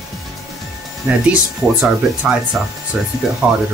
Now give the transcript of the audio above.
Now these supports are a bit tighter, so it's a bit harder to